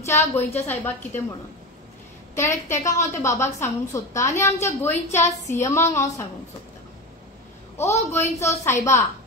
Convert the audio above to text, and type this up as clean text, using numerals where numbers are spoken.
आमच्या गोंयच्या सायबाक कितें म्हणून तेका हांव ते बाबाक सांगूंक सोदता आनी आमच्या गोंयच्या सीएमाक हांव सांगूंक सोदता, ओ गोंयचो सायबा.